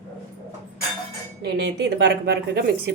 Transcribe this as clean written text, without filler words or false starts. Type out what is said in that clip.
నేనైతే ఇది బరక బరకగా మిక్సీ.